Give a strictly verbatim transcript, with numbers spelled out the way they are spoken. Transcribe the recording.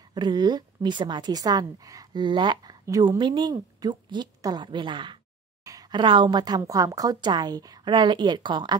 หรือมีสมาธิสั้น และอยู่ไม่นิ่งยุกยิกตลอดเวลา เรามาทำความเข้าใจรายละเอียดของอา